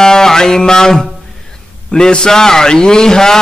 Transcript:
Na'imah. Lisa'yiha.